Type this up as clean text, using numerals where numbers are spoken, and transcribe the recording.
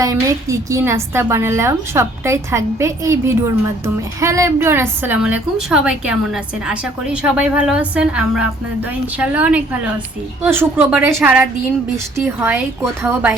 টাইমে কি কি নাস্তা বানালাম সবটাই থাকবে এই ভিডিওর মাধ্যমে। হ্যালো এভরিওয়ান, আসসালামু আলাইকুম। সবাই কেমন আছেন? আশা করি সবাই ভালো আছেন। আমরা আপনাদের দোয়া ইনশাআল্লাহ অনেক ভালো আছি। তো শুক্রবারে সারা দিন বৃষ্টি হয়, কোথাও।